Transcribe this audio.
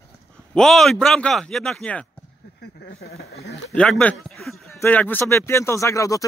Oj, bramka! Jednak nie. Jakby sobie piętą zagrał do tyłu.